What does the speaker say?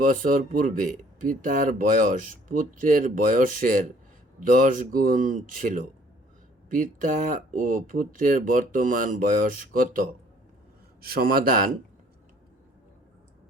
বছর পূর্বে পিতার বয়স পুত্রের বয়সের 10 গুণ ছিল। পিতা ও পুত্রের বর্তমান বয়স কত? সমাধান।